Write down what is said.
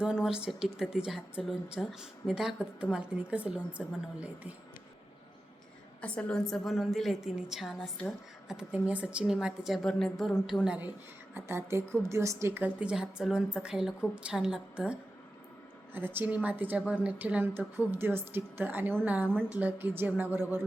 2 वर्ष टिकतं तिच्या हातचं लोणचं. मी दाखवते तुम्हाला तिने कसं लोणचं बनवलं आहे ते. असं लोणचं बनवून दिलं आहे तिने छान असं. आता ते मी असं चिनी मातीच्या बरणीत भरून ठेवणार आहे. आता ते खूप दिवस टिकल. तिच्या हातचं लोणचं खायला खूप छान लागतं. आता चिनी मातीच्या बरणीत ठेवल्यानंतर खूप दिवस टिकतं आणि उन्हाळा म्हटलं की जेवणाबरोबर.